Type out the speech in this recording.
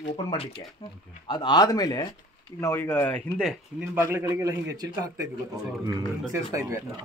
Open ಮಾಡಲಿಕ್ಕೆ. ಅದಾದಮೇಲೆ ಈಗ ನಾವು ಈಗ ಹಿಂದಿನ ಬಾಗಿಲುಗಳಿಗೆಲ್ಲ ಹಿಂಗೆ ಚಿಲ್ಕ ಹಾಕ್ತಾ ಇದ್ವಿ ಗೊತ್ತಾ ಸರ್, ಸೇರಿಸ್ತಾ ಇದ್ವಿ.